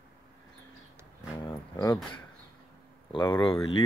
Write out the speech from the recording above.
Вот лавровый лист.